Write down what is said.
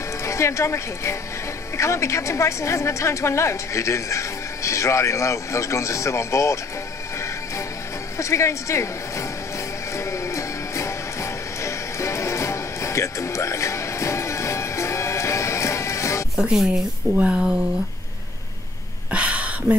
The Andromache. It can't be. Captain Bryson hasn't had time to unload. He didn't. She's riding low. Those guns are still on board. What are we going to do? Get them back. Okay, well, my